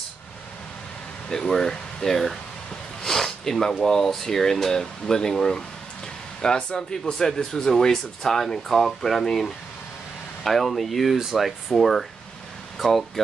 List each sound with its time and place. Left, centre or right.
1.3 s speech: centre